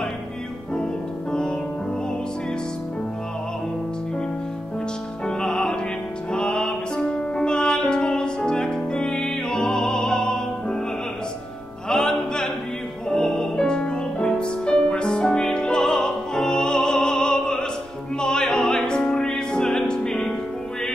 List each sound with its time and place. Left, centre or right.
1.3 s music: centre
5.2 s music: centre
11.9 s music: centre